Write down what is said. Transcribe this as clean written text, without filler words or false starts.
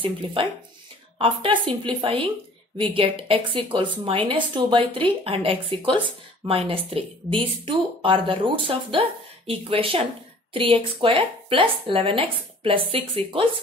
Simplify. After simplifying, we get x equals minus 2 by 3 and x equals minus 3. These two are the roots of the equation 3x square plus 11x plus 6 equals.